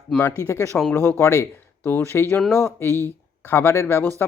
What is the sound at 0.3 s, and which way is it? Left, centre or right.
Speech, left.